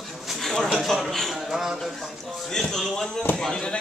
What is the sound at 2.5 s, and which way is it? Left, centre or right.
A man's voice, centre.